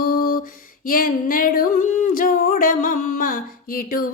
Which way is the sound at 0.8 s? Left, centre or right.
Left.